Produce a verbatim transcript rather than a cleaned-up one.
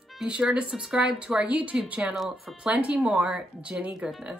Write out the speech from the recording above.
Be sure to subscribe to our YouTube channel for plenty more Ginny goodness.